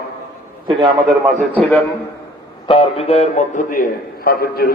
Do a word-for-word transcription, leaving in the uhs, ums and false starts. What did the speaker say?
তিনি আমাদের মাঝে ছিলেন। তার বিদায়ের মধ্য দিয়ে হাফেজ্জী।